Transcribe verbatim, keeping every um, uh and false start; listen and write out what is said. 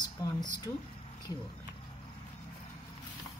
Response to cure.